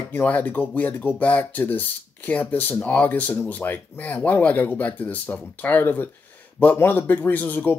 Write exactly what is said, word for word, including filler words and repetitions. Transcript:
You know, I had to go, we had to go back to this campus in August, and it was like, man, why do I gotta go back to this stuff? I'm tired of it. But one of the big reasons to go